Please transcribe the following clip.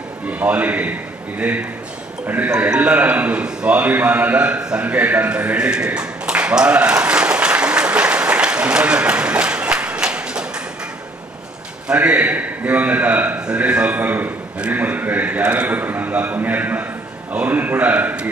ಈ ಹಾಲಿಗೆ ಇದೆ. ಖಂಡಿತ ಎಲ್ಲರ ಒಂದು ಸ್ವಾಭಿಮಾನದ ಸಂಕೇತ ಅಂತ ಹೇಳಲಿಕ್ಕೆ ಬಹಳ ಸಂತೋಷ ಪಡ್ತೇನೆ. ಹಾಗೆ ದಿವಂಗತ ಸಜಯ್ ಸಾವ್ಕಾರರು 13 ಎಕರೆ ಜಾಗ ಕೊಟ್ಟರು ನಮ್ಗೆ ಆ ಪುಣ್ಯಾತ್ಮ, ಅವರನ್ನು ಕೂಡ ಈ.